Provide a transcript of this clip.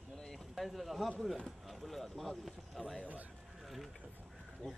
हाँ, पूरी लाइन। हाँ, पूरी लगा दो। अब आएगा बाद।